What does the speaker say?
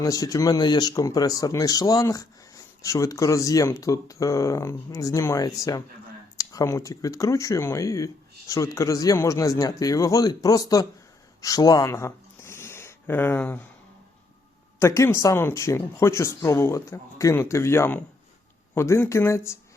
Значить, у мене є ж компресорний шланг, швидкороз'єм тут знімається, хамутик відкручуємо і швидкороз'єм можна зняти. І виходить просто шланга. Таким самим чином хочу спробувати кинути в яму один кінець.